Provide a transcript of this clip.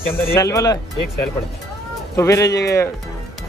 के अंदर सेल वाला एक सेल पड़ता है। तो फिर ये।